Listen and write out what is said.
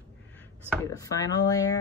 This will be the final layer.